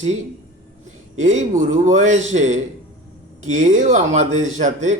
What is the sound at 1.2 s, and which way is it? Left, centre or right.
Speech, right.